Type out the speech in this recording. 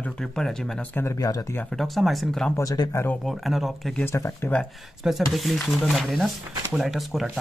जो triple regimen है उसके अंदर भी आ जाती है। फिडॉक्सामाइसिन gram positive aerobe और एनारोब के अगेंस्ट इफेक्टिव है, स्पेसिफिकली स्यूडोमेम्ब्रेनस कोलाइटिस को रटा।